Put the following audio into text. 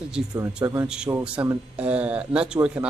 Different. We're going to show some network.